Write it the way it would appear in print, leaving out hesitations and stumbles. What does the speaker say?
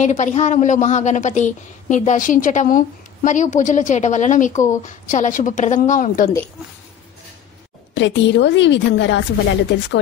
నేటి పరిహారములో మహాగణపతిని దర్శించటము మరియు పూజలు చేయటం వలన మీకు చాలా శుభప్రదంగా ఉంటుంది. ప్రతిరోజు ఈ విధంగా రాశి ఫలాలు తెలుసుకో.